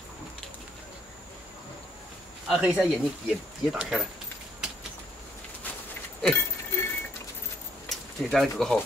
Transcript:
阿黑现在眼睛也打开了。哎，这里站的狗狗好。